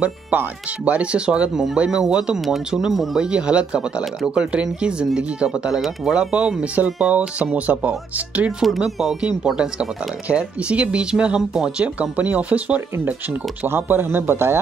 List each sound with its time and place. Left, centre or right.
0.0 s speech: right; by 3.3 s centre
3.3 s speech: centre
8.6 s speech: centre; by 12.8 s right
12.9 s speech: right